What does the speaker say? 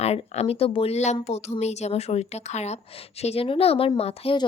আর আমি তো বললাম প্রথমেই যে আমার শরীরটা খারাপ, সেই জন্য না আমার মাথায়ও।